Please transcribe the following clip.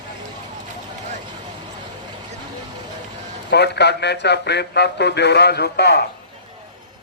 पट काढण्याच्या प्रयत्नात तो देवराज होता.